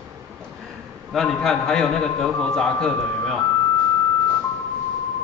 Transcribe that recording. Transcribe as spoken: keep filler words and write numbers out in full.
那你看还有那个德弗札克的有没有？